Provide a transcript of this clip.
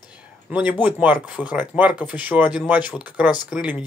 Но не будет Марков играть. Марков еще один матч вот как раз с Крыльями.